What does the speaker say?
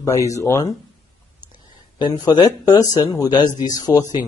by his own, then for that person who does these four things,